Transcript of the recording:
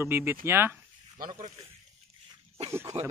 Bibitnya. Mana korek?